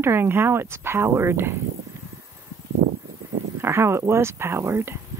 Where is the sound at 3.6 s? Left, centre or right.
Right.